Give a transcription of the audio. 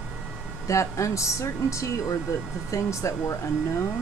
That uncertainty, or the things that were unknown.